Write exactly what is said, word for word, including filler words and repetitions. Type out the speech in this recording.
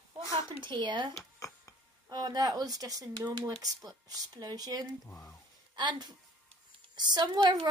What happened here? Oh, that was just a normal expl- explosion. Wow. And somewhere.